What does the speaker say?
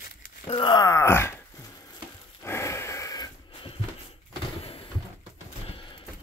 Ah.